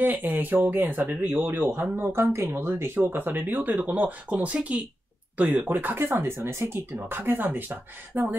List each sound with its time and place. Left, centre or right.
0.0 s speech: right
6.2 s speech: right